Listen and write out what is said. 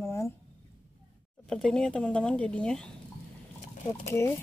Teman-teman. Seperti ini ya teman-teman jadinya. Oke.